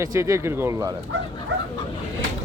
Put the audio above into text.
Neçə deyir qırqolları?